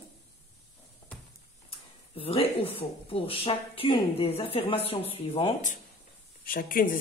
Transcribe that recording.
Vrai ou faux? Pour chacune des affirmations suivantes, chacune des